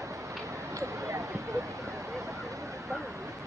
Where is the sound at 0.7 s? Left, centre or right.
Right.